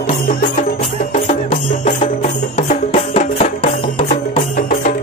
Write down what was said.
(no speech)